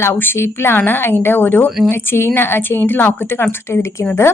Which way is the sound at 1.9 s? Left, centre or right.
Left.